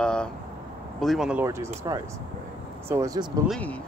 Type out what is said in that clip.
Believe on the Lord Jesus Christ. Right. So it's just believe.